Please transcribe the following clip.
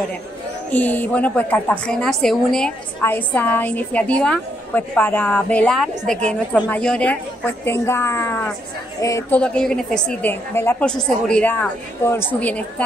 Y bueno, pues Cartagena se une a esa iniciativa pues para velar de que nuestros mayores pues tengan todo aquello que necesiten, velar por su seguridad, por su bienestar.